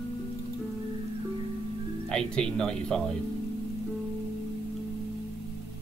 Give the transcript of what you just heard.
1895.